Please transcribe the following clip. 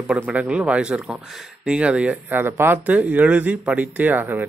இடங்களில் வாய்ஸ் இருக்கும். நீங்கள் அதை பார்த்து எழுதி படித்தே ஆக வேண்டும்.